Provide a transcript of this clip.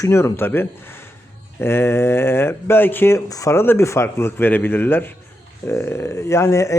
Düşünüyorum tabii. Belki fara da bir farklılık verebilirler. Yani.